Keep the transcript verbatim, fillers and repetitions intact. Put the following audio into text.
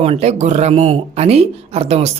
అంటే గుర్రము అని అర్థం వస్తుంది.